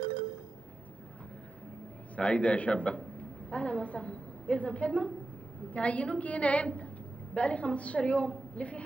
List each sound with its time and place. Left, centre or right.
2.1 s a woman's voice: left